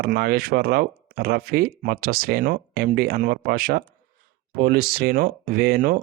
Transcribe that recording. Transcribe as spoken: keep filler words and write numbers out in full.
Nageswararao, Rafi, Maccha Srinu, M D Anwar Pasha, police Srinu, Venu.